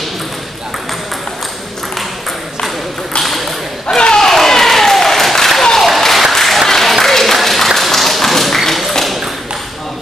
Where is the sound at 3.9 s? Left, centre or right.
Left.